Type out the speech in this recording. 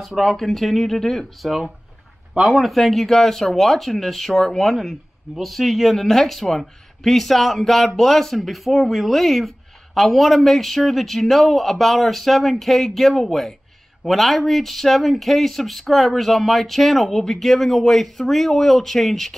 That's what I'll continue to do. So I want to thank you guys for watching this short one, and we'll see you in the next one. Peace out and God bless. And before we leave, I want to make sure that you know about our 7K giveaway. When I reach 7K subscribers on my channel, we'll be giving away 3 oil change